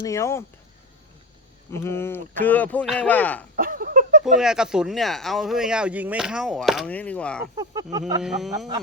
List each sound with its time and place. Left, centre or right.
0.0 s speech: centre
1.7 s speech: centre
3.6 s a sound: right
4.4 s speech: centre
7.5 s speech: centre
8.2 s speech: centre